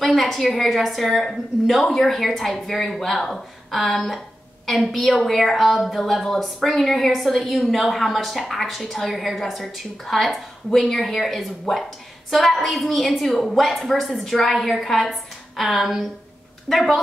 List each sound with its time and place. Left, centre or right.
0.0 s a woman's voice: centre